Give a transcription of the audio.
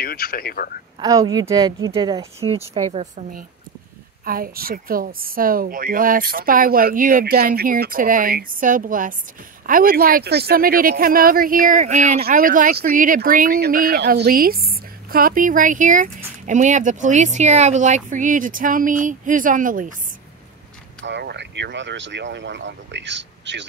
Huge favor. Oh, you did. You did a huge favor for me. I should feel so blessed by what you have done here today. So blessed. I would like for somebody to come over here, and I would like for you to bring me a lease copy right here. And we have the police here. I would like for you to tell me who's on the lease. All right. Your mother is the only one on the lease. She's